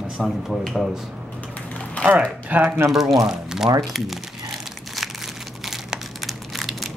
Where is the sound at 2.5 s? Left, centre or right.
Right.